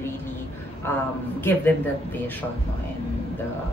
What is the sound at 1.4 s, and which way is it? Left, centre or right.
Speech, centre.